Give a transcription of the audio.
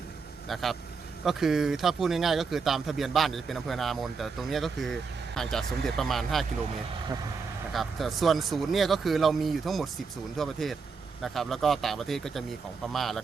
นะครับ ก็คือถ้าพูดง่ายๆก็คือตามทะเบียนบ้านจะเป็นอำเภอนามนแต่ตรงเนี้ยก็คือห่างจากสมเด็จประมาณ 5 กิโลเมตร ครับ นะครับแต่ส่วนศูนย์เนี่ยก็คือเรามีอยู่ทั้งหมด 10 ศูนย์ทั่วประเทศนะครับ แล้วก็ต่างประเทศก็จะมีของพม่าแล้ว